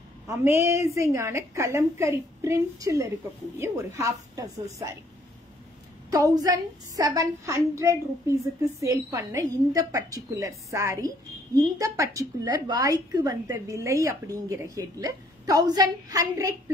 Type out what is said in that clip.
அமேசிங்கான கலம்கரி பிரிண்டில் இருக்கக்கூடிய ஒரு ஹாஃப் டசர் சாரி. 1700 ருபீஸுக்கு சேல் பண்ண இந்த பர்டிகுலர் சாரி, இந்த பர்டிகுலர் வாய்க்கு வந்த விலை அப்படிங்கிற ஹெட்ல 1100.